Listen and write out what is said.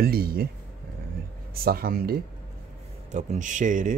Beli saham dia ataupun share dia.